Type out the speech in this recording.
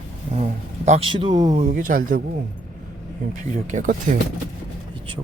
낚시도 여기 잘 되고 비교적 깨끗해요. 이쪽.